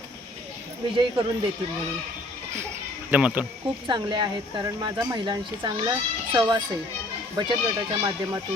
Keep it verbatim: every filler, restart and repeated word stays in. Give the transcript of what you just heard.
विजयी करून देतील म्हणून. माध्यमातून. खूप चांगले आहेत, कारण माझा महिलांशी चांगला सहवास आहे बचत गटाच्या माध्यमातून.